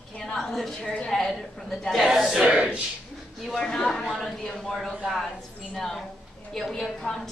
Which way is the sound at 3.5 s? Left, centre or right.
Centre.